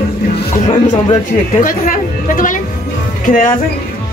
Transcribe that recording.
Compramos sombrero chido. ¿Cuánto saben? ¿Cuánto valen? ¿Qué le hacen?